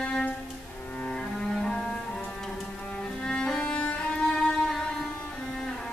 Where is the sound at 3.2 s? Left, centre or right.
Centre.